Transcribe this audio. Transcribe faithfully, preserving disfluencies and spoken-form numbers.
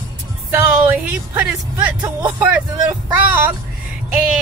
So he put his foot towards the little frog, and